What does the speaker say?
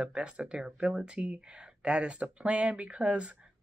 The best of their ability. That is the plan, because